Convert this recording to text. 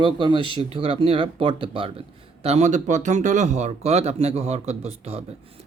কর্মে শুদ্ধ করে আপনি এরা পড়তে পারবেন। তার মধ্যে প্রথমটা হলো হরকত, আপনাকে হরকত বুঝতে হবে।